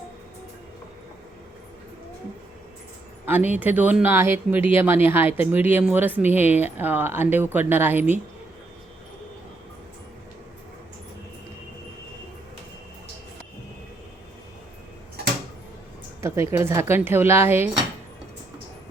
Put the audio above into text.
आणि इथे दोन आहेत, मीडियम आणि हाय. तर मीडियमवरच मी हे अंडे उकडणार आहे मी. तर इकडे झाकण ठेवलं आहे.